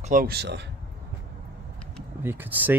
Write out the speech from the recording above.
Closer, you could see.